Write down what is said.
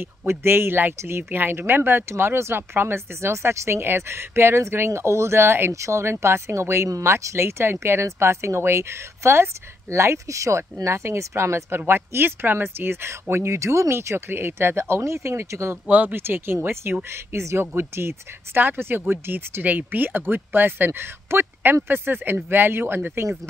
Would they like to leave behind? Remember, tomorrow is not promised. There's no such thing as parents growing older and children passing away much later and parents passing away first. Life is short. Nothing is promised. But what is promised is when you do meet your creator, the only thing that you will be taking with you is your good deeds. Start with your good deeds today. Be a good person. Put emphasis and value on the things.